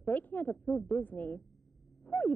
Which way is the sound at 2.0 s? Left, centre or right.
Left.